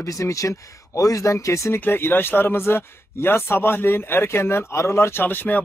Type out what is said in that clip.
Bizim için. O yüzden kesinlikle ilaçlarımızı ya sabahleyin erkenden arılar çalışmaya